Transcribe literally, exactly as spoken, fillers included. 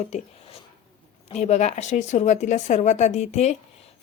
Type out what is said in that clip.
होते. हे बघा, असे सुरुवातीला सर्वात आधी इथे.